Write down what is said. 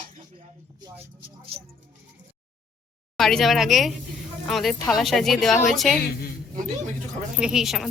বাড়ি যাওয়ার আগে আমাদের থালা সাজিয়ে দেওয়া হয়েছে। দেখিস আমার।